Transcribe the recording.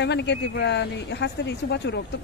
Mani khe Tripura ni haste ni chubachu rok.